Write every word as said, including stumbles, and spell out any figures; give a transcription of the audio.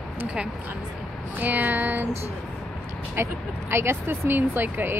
Okay. Honestly. And I, I guess this means like a